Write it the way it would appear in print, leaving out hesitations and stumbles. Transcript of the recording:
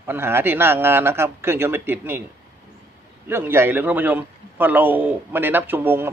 ปัญหาที่หน้างานนะครับ เครื่องยนต์ไม่ติดนี่ เรื่องใหญ่เลยครับท่านผู้ชม เพราะเราไม่ได้นับชั่วโมง